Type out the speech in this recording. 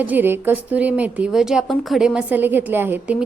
जिरे, कस्तुरी मेथी व जे आपण खडे मसाले घेतले आहेत ते मी.